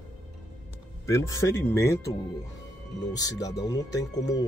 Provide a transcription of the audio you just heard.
Pelo ferimento no cidadão, não tem como.